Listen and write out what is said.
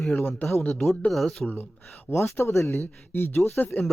ಹೇಳುವಂತಹ ಒಂದು ದೊಡ್ಡದಾದ ಸುಳ್ಳು. ವಾಸ್ತವದಲ್ಲಿ ಈ ಜೋಸೆಫ್ ಎಂಬ